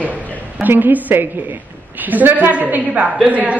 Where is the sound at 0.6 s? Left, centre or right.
Right.